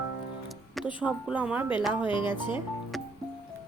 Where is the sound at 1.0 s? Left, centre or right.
Centre.